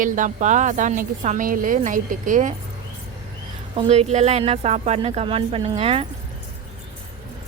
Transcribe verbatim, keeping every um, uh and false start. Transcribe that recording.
தான்ப்பா. அதான் இன்றைக்கி சமையல் நைட்டுக்கு. உங்கள் வீட்டிலலாம் என்ன சாப்பாடுன்னு கமெண்ட் பண்ணுங்கள்.